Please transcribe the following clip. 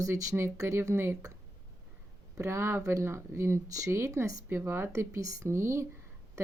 Музичний керівник? Правильно, він вчить нас співати пісні.